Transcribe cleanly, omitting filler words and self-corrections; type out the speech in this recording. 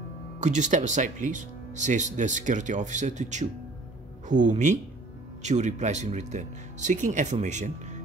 Could you step aside, please? Says the security officer to Chew. Who, me? Chew replies in return, seeking affirmation.